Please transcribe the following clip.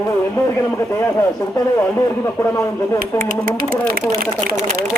ಎಲ್ಲಿವರೆಗೆ ನಮಗೆ ಜಯ ಸಿಗ್ತದೋ ಅಲ್ಲಿವರೆಗೂ ಕೂಡ ನಾವು ನಿಮ್ಮ ಜೊತೆ ಇರ್ತೀವಿ, ಇನ್ನು ಮುಂದೆ ಕೂಡ ಇರ್ತೀವಿ ಅಂತಕ್ಕಂಥದ್ದನ್ನು ಹೇಳ್ಬೋದು.